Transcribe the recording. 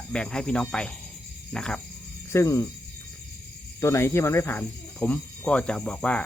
แบ่งให้พี่น้องไป นะครับ ซึ่ง ตัวไหนที่มันไม่ผ่าน ผมก็จะบอกว่า